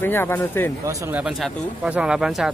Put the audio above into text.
Ini apa Nurdin? 081 081.